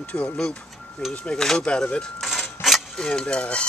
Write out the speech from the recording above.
Into a loop. You just make a loop out of it, and